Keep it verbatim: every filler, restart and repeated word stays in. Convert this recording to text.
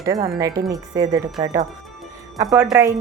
നന്നായിട്ട് മിക്സ് ചെയ്തെടുക്കുക കേട്ടോ. അപ്പോൾ ഡ്രൈ.